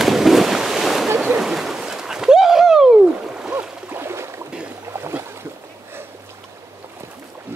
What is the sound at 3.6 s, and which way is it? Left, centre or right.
Boat, right.